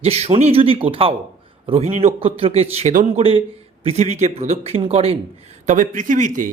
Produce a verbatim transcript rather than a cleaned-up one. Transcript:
যে শনি যদি কোথাও রোহিণী নক্ষত্রকে ছেদন করে পৃথিবীকে প্রদক্ষিণ করেন, তবে পৃথিবীতে।